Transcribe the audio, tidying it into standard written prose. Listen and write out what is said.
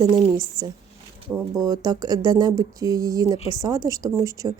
На місце. Бо так де-небудь її не посадиш, тому що.